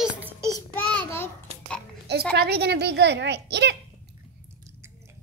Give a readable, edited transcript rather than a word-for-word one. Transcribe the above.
It's bad. It's probably gonna be good. All right, eat it.